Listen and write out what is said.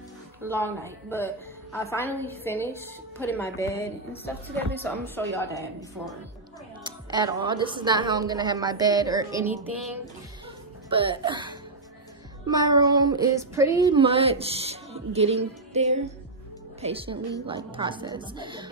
Long night, but I finally finished putting my bed and stuff together, so I'm gonna show y'all that before at all. This is not how I'm gonna have my bed or anything, but my room is pretty much getting there patiently, like process.